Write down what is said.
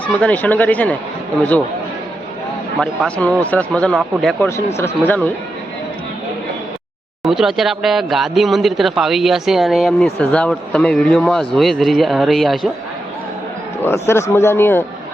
મજાની શણગારી છે ને, તમે જુઓ મારી પાછળનું સરસ મજાનું આખું ડેકોરેશન સરસ મજાનું છે. મિત્રો, અત્યારે આપણે ગાદી મંદિર તરફ આવી ગયા છે અને એમની સજાવટ તમે વિડીયોમાં જોઈ જ રહ્યા છો. તો સરસ મજાની.